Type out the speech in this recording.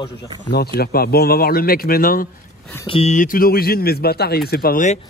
Je gère pas. Non, tu gères pas. Bon, on va voir le mec maintenant qui est tout d'origine, mais ce bâtard, c'est pas vrai.